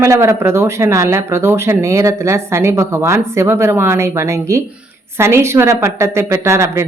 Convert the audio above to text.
வர பிரதோஷ நாளில் பிரதோஷ நேரத்தில் சனி பகவான் சிவபெருமானை வணங்கி சனீஸ்வர பட்டத்தை பெற்றார்.